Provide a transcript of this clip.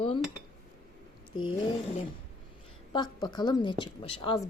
Diyelim. Bak bakalım ne çıkmış. Az.